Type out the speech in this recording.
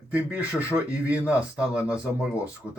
Тим більше, що і війна стала на заморозку.